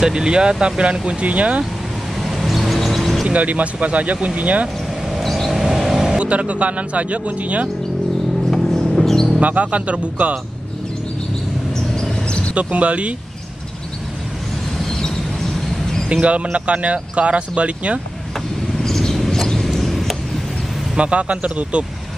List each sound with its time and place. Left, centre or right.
0.0 s speech: centre
2.2 s vehicle: centre
3.3 s speech: right
5.2 s vehicle: centre
6.1 s speech: right
8.5 s music: centre
9.4 s speech: right
11.9 s a sound: centre
12.5 s speech: right
14.9 s vehicle: centre
16.1 s speech: right
18.8 s a sound: centre
20.9 s speech: right